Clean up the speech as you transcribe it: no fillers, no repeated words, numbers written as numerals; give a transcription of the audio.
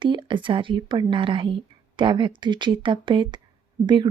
ती आजारी पडणार आहे. त्या व्यक्तीची तब्येत बिघडू.